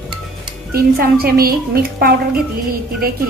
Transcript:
3 चमचे मी मीठ पावडर घेतलेली, ती देखील.